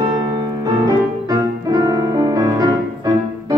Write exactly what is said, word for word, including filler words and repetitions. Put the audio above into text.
(no speech)